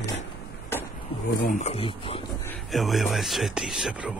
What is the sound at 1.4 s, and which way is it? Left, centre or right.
Speech, left.